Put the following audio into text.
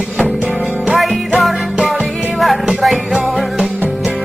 Traidor Bolívar, traidor.